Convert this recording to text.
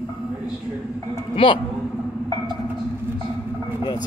Greatest trick the government Come on. Yeah.